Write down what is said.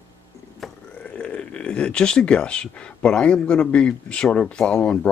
Just a guess, but I am going to be sort of following